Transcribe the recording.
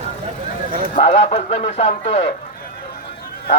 मागापासून मी सांगतोय.